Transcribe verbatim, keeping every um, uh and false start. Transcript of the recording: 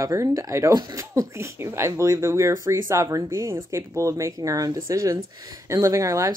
Governed. I don't believe. I believe that we are free sovereign beings capable of making our own decisions and living our lives.